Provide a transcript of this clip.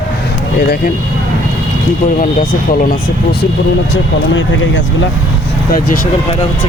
এই দেখেন কি পরিমাণ গাছে ফলন আছে, প্রচুর পরিমাণ হচ্ছে ফলন হয়ে থাকে এই গাছগুলা। তাই যে সকল ভাইরা হচ্ছে।